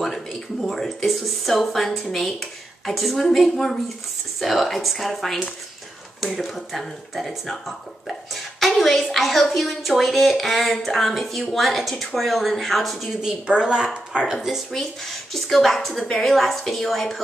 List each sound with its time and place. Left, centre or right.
0.0 s speech: centre
3.2 s a woman's voice: centre
13.5 s speech: centre
14.7 s speech: centre